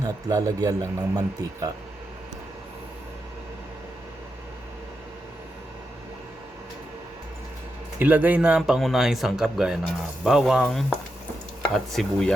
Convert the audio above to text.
At lalagyan lang ng mantika. Ilagay na ang pangunahing sangkap gaya ng bawang at sibuyas.